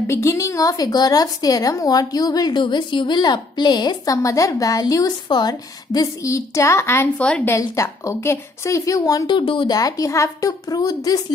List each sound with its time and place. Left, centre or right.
0.0 s a woman's voice: left
2.5 s a woman's voice: left
3.2 s a woman's voice: left
7.2 s a woman's voice: centre
7.4 s a woman's voice: left
9.3 s a woman's voice: left
9.7 s a woman's voice: left